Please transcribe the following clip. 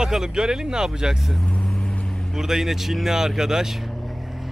Bakalım görelim ne yapacaksın. Burada yine Çinli arkadaş.